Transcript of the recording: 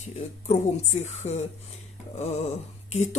Кругом цих квіток.